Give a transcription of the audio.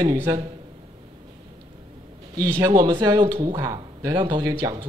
女生。以前我们是要用图卡来让同学讲出。